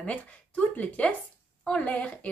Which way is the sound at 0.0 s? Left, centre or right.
Left.